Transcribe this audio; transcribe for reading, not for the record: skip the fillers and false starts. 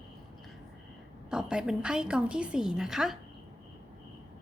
ต่อไปเป็นไพ่กองที่ 4 นะคะ